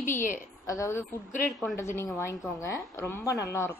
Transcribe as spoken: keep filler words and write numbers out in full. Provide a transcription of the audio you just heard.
BA அதாவது food grade கொண்டது நீங்கள் வாங்கிக்கோங்க, ரொம்ப நல்லாயிருக்கும்.